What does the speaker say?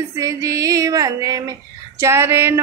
इस जीवन में। चरणों।